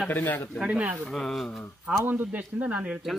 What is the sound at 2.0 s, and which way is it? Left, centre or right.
Speech, right.